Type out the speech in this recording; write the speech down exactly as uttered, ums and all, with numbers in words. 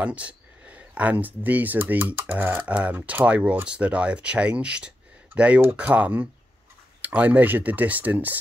And these are the uh, um, tie rods that I have changed. They all come, I measured the distance.